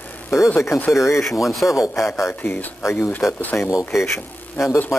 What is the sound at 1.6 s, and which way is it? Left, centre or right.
Speech, left.